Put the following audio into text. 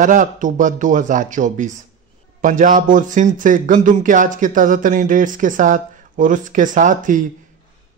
11 अक्टूबर 2024। पंजाब और सिंध से गंदम के आज के ताज़ा तरीन रेट्स के साथ और उसके साथ ही।